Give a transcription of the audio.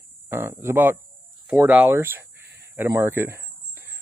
It's about $4 at a market.